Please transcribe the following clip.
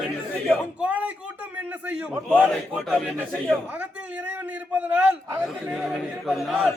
உன் கோழை கூட்டம் என்ன செய்யும்? கோழை கூட்டம் என்ன செய்யும்? அகத்தில் இறைவன் இருப்பதனால். அகத்தில் இறைவன் இருப்பதனால்.